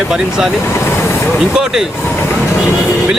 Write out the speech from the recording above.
భరించాలి. ఇంకోటి.